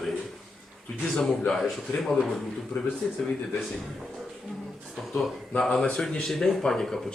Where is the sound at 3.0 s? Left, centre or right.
Centre.